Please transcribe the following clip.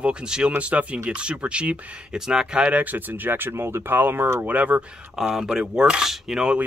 Concealment stuff you can get super cheap. It's not Kydex, it's injection molded polymer or whatever, but it works, you know, at least.